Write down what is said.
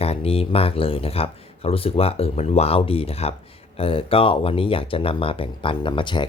การนี้มากเลยนะครับเขารู้สึกว่ามันว้าวดีนะครับ ก็วันนี้อยากจะนำมาแบ่งปันนำมาแชร์